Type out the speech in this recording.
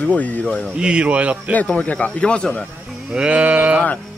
すごいいい色合いなんで。いい色合いだって。ね、ともきかいけますよね。へえ。はい。